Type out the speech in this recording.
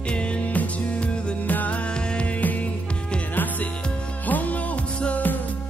Into the night. And I said, oh no, sir.